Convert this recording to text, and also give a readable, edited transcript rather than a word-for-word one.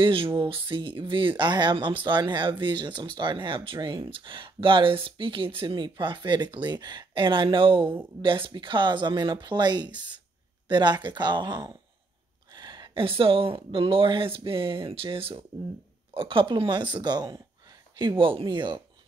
Visual see. I'm starting to have visions. I'm starting to have dreams. God is speaking to me prophetically, and I know that's because I'm in a place that I could call home. And so the Lord has been, just a couple of months ago, he woke me up.